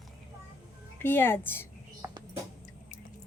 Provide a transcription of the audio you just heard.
পেঁয়াজ।